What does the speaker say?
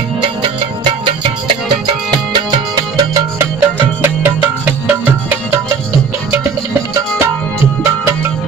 (no speech)